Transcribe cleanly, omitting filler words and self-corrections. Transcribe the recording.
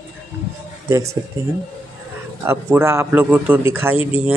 देख सकते हैं। अब पूरा आप लोगों को तो दिखाई दी है।